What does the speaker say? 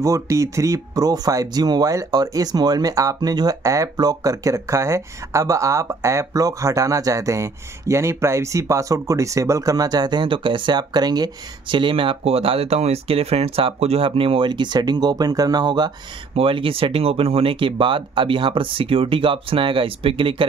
Vivo T3 Pro 5G mobile और इस mobile में आपने जो है ऐप लॉक करके रखा है। अब आप ऐप लॉक हटाना चाहते हैं यानी प्राइवेसी पासवर्ड को डिसेबल करना चाहते हैं तो कैसे आप करेंगे, चलिए मैं आपको बता देता हूं। इसके लिए फ्रेंड्स आपको जो है अपने मोबाइल की सेटिंग को ओपन करना होगा। मोबाइल की सेटिंग ओपन होने के बाद अब यहाँ पर सिक्योरिटी का ऑप्शन आएगा, इस पर क्लिक करें।